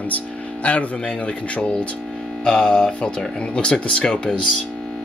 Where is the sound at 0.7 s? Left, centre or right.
Left.